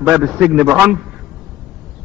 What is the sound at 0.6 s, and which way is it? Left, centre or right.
Speech, centre.